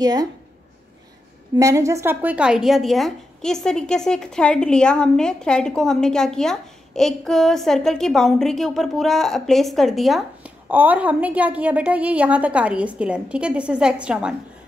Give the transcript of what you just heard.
है। मैंने जस्ट आपको एक आइडिया दिया है कि इस तरीके से एक थ्रेड लिया हमने, थ्रेड को हमने क्या किया, एक सर्कल की बाउंड्री के ऊपर पूरा प्लेस कर दिया और हमने क्या किया बेटा, ये यहाँ तक आ रही है इसकी लेंथ, ठीक है, this is the extra one.